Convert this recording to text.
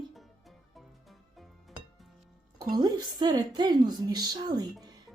Коли все ретельно змішали,